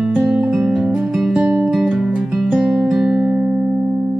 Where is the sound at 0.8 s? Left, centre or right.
Right.